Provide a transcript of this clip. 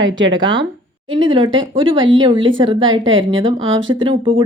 വഴറ്റിയെടുക്കാം. ഇനി ഇതിലോട്ട് ഒരു വലിയ ഉള്ളി ചെറുതായിട്ട് അരിഞ്ഞതും ആവശ്യത്തിന് ഉപ്പ് കൂടി.